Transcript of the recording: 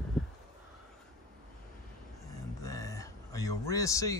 And there are your rear seats.